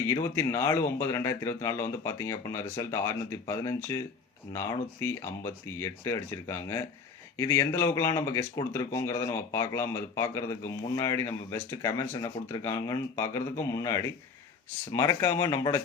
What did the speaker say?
24/9/2024இல் வந்து பார்த்தீங்க அப்படின்னா ரிசல்ட் 615, 458 அடிச்சிருக்காங்க. இது எந்த அளவுக்குலாம் நம்ம கெஸ் கொடுத்துருக்கோங்கிறத நம்ம பார்க்கலாம். அது பார்க்குறதுக்கு முன்னாடி நம்ம பெஸ்ட்டு கமெண்ட்ஸ் என்ன கொடுத்துருக்காங்கன்னு பார்க்குறதுக்கு முன்னாடி மறக்காமல் நம்மளோட.